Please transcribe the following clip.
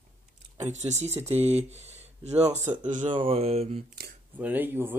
Avec ceci, c'était genre, voilà, vous.